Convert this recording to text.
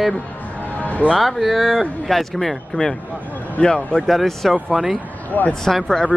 Love you. Guys, come here, come here. Yo, look, that is so funny. What? It's time for everyone.